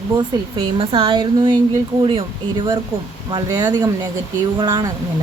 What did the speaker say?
ബോസിൽ ഫേമസ് ആയിരുന്നു എങ്കിൽ കൂടിയും ഇരുവർക്കും വളരെയധികം നെഗറ്റീവുകളാണ്.